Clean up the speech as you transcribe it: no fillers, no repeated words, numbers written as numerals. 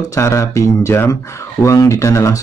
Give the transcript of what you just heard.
Cara pinjam uang di Dana Langsung.